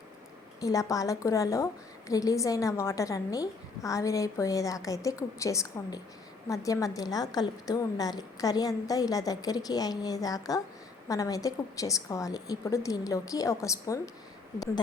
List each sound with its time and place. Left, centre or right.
0.6 s a woman's voice: centre